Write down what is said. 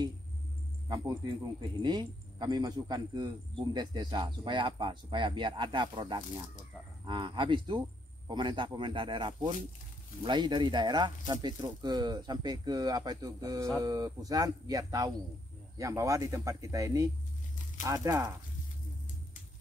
Kampung Trienggadeng ini kami masukkan ke BUMDes desa supaya apa? Supaya biar ada produknya. Nah, habis itu pemerintah-pemerintah daerah pun mulai dari daerah sampai ke apa itu ke pusat biar tahu yang bahwa di tempat kita ini ada.